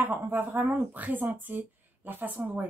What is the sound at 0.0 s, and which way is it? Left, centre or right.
A woman's voice, right.